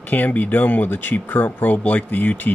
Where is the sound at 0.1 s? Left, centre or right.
Left.